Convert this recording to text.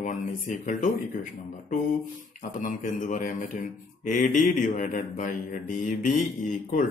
1 is equal to equation number 2. അപ്പൊ നമുക്ക് എന്ത് പറയാൻ പറ്റും? AD divided by DB equal.